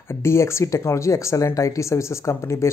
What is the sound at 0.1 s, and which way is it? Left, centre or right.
Speech, left.